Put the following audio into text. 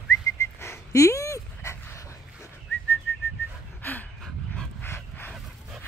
Hi.